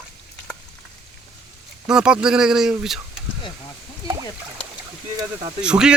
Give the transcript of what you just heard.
না না, পাত এখানে এখানে বিছাও। শুকিয়ে। শুকিয়ে।